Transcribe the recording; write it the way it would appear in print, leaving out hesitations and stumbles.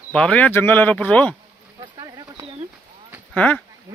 बाप रे, यहाँ जंगल है ऊपर रो। हाँ?